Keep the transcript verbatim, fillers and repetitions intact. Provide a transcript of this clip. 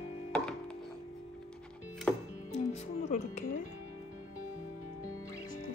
그냥 손으로 이렇게.